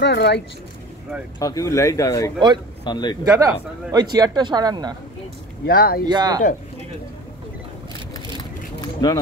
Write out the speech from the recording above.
Right. हाँ, क्योंकि light आ रहा है। ওই सनलाइट। দাদা, ওই চেয়ারটা সরান না। Yeah, it's better. না।